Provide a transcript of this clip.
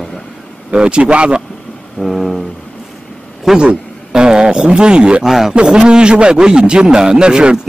鸡瓜子。嗯，红鳟。哦，红鳟鱼。哎，那红鳟鱼是外国引进的，那是。